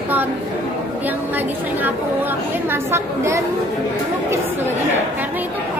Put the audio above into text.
Yang lagi sering aku lakuin masak dan melukis sebenarnya, karena itu.